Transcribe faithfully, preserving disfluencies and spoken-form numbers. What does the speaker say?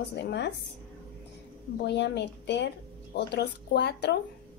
Los demás voy a meter otros cuatro.